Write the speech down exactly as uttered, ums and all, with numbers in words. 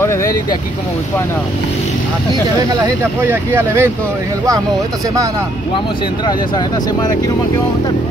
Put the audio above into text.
De élite aquí como Wipana. Aquí que venga la gente, apoya aquí al evento en el Guasmo esta semana. Guasmo Central, ya saben, esta semana aquí nomás que vamos a estar.